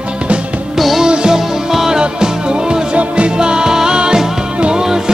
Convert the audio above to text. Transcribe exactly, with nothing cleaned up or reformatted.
Túl sok maradt, túl sok mi fáj, túl